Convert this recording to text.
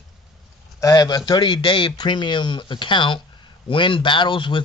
I have a 30-day premium account. Win battles with